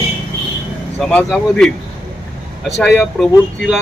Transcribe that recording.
समाजामधील अशा या प्रवृत्तीला.